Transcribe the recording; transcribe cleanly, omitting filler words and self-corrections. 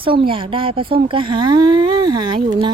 ส้มอยากได้ป้าส้มก็หา หาอยู่นะ